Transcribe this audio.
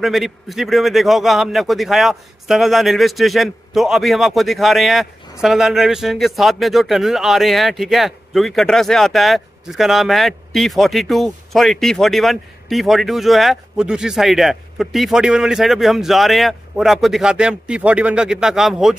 आपने मेरी पिछली वीडियो में देखा होगा, हमने आपको दिखाया संगलदान रेलवे स्टेशन। तो अभी हम आपको दिखा रहे हैं संगलदान रेलवे स्टेशन के साथ में जो टनल आ रहे हैं, ठीक है, जो कि कटरा से आता है, जिसका नाम है T42, sorry T41। T42 जो है वो दूसरी साइड है। तो T41 वाली साइड अभी हम जा रहे हैं और आपको दिखाते हैं हम T41 का कितना काम हो।